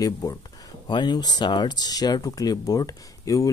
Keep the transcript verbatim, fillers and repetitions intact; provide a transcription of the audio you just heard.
Clipboard. When you search share to clipboard, you will